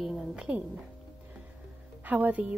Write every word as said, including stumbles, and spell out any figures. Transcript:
Unclean. However, you